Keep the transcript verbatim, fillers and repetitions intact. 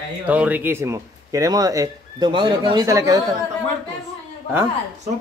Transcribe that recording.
Todo riquísimo. Queremos, eh, don Mauro, qué bonita le quedó esta. ¿Ah?